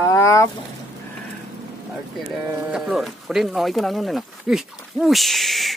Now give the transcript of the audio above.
Oke, Lur. Mantap, Lur. Kudin, no, iku nanu no. Wih, wush.